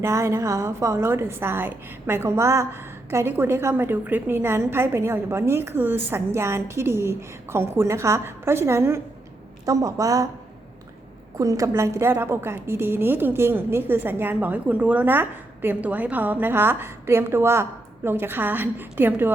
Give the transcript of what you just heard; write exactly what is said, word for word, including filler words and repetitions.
ได้นะคะ Follow the sign หมายความว่าการที่คุณได้เข้ามาดูคลิปนี้นั้นไพ่ใบนี้ออกจะบอกนี่คือสัญญาณที่ดีของคุณนะคะ เพราะฉะนั้น ต้องบอกว่า คุณกำลังจะได้รับโอกาสดีๆ นี้จริง ๆ นี่คือสัญญาณบอกให้คุณรู้แล้วนะ เตรียมตัวให้พร้อมนะคะ เตรียมตัวลงจากคาน เตรียมตัว